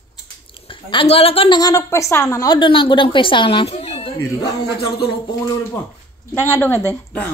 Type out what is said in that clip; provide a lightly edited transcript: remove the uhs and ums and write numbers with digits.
Anggo halak on ndang adong pesanan, on do na godang pesanan. Ndang adong ate.